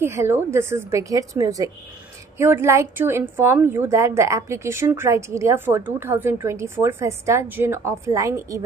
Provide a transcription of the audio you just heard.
Hello, this is Big Hits Music. He would like to inform you that the application criteria for 2024 Festa Jin offline event.